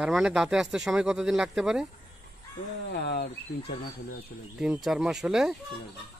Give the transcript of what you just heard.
তার মানে দাঁতে আসতে সময় কতদিন লাগতে পারে? আর 3-4 মাস হলে চলে আসবে। 3-4 মাস হলে চলে আসবে।